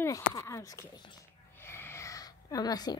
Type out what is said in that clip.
I'm just kidding. I'm messing.